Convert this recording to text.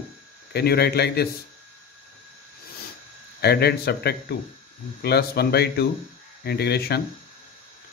Can you write like this? Add and subtract 2 plus 1 by 2 integration.